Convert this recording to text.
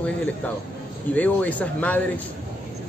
Es el Estado. Y veo esas madres.